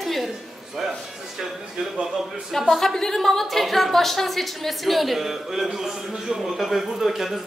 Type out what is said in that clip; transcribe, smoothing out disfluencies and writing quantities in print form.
Etmiyorum. Bayan, siz kendiniz gelip bakabilirsiniz. Ya bakabilirim ama tekrar baştan seçilmesini Yok, öneriyorum. öyle bir usulümüz yok. Noter Bey burada, kendiniz.